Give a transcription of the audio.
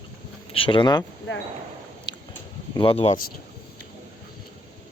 Ширина? Да. 2,20.